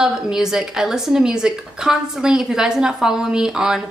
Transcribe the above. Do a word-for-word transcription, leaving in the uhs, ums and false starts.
Love music. I listen to music constantly. If you guys are not following me on